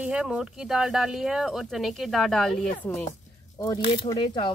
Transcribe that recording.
है, मोट की दाल डाली है और चने की दाल डाल ली है इसमें। और ये थोड़े चावल।